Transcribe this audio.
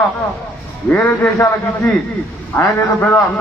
వేరే దేశాలకు ఇచ్చి ఆయన ఏదో పెద్ద.